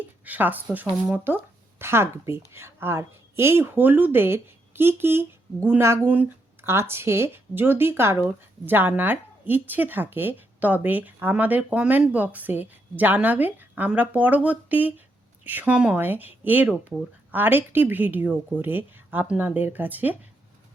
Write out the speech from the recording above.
স্বাস্থ্যসম্মত থাকবে। আর এই হলুদের কি কি গুণাগুণ আছে যদি কারোর জানার ইচ্ছে থাকে, তবে আমাদের কমেন্ট বক্সে জানাবেন। আমরা পরবর্তী সময় এর ওপর আরেকটি ভিডিও করে আপনাদের কাছে।